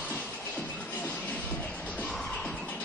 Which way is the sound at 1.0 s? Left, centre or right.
Left.